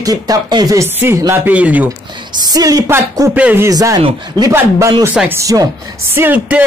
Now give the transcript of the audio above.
Ki t ap envesti nan peyi l yo. Si li pa t koupe viza nou, li pa t ban nou sanksyon, si l te.